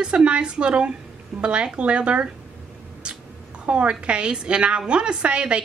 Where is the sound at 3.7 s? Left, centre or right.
Right.